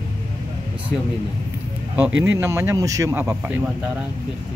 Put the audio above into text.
Museum ini. Oh, ini namanya museum apa, Pak? Dewantara Kirti.